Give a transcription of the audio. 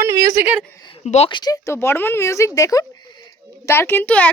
মিউজিকের বক্সটি। তো বর্মন মিউজিক দেখুন, তার কিন্তু।